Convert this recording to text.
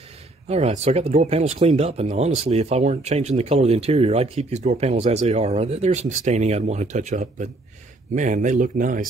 All right, so I got the door panels cleaned up, and honestly, if I weren't changing the color of the interior, I'd keep these door panels as they are. There's some staining I'd want to touch up, but man, they look nice.